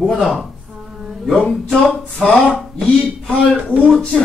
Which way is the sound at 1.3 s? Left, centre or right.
Centre.